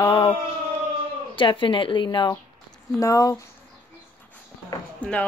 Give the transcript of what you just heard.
No. Definitely no. No. No.